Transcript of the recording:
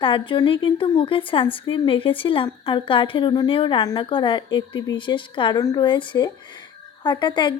তার জন্যই কিন্তু মুখে সানস্ক্রিন মেখেছিলাম। আর কাঠের উনুনেও রান্না করার একটি বিশেষ কারণ রয়েছে। হঠাৎ।